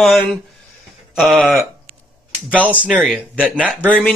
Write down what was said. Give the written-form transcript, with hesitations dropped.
Vallisneria that not very many